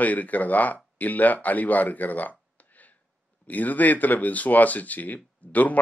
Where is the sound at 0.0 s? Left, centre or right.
Left.